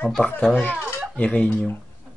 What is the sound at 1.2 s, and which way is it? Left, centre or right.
Speech, left.